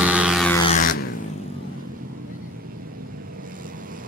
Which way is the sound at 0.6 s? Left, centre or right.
Centre.